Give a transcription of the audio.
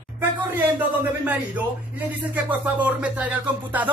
Ve corriendo donde mi marido y le dices que por favor me traiga el computador.